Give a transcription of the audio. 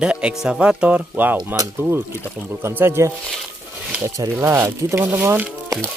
Ada eksavator. Wow, mantul. Kita kumpulkan saja. Kita cari lagi teman-teman.